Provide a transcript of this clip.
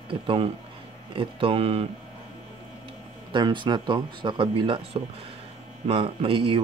Itong terms na to sa kabila. So, maiiwan.